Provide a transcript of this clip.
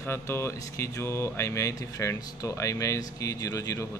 तो इसकी जो IMEI थी फ्रेंड्स, तो IMEI इसकी 00।